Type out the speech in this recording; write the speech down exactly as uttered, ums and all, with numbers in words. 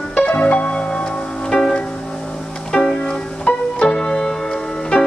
(no speech)